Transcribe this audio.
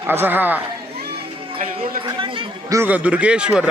असा हा दुर्गेश्वर.